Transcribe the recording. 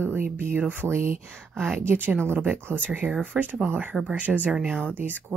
Absolutely beautifully. Get you in a little bit closer here. First of all, her brushes are now these